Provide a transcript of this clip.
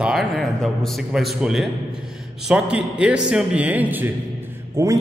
Né? Você que vai escolher. Só que esse ambiente, com